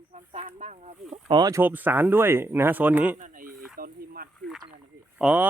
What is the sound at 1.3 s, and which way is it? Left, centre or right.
Speech, right.